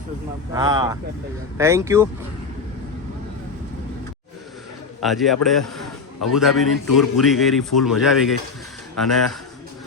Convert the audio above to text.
હા, thank you. આજે આપણે અબુધાબીની ટૂર પૂરી કરી, ફૂલ મજા આવી ગઈ અને.